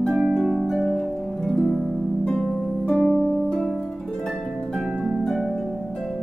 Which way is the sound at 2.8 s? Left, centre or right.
Centre.